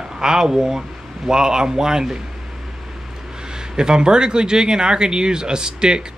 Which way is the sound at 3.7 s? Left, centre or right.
Right.